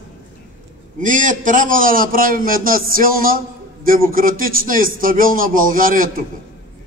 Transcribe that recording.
Ние трябва да направим една силна, демократична и стабилна България тук.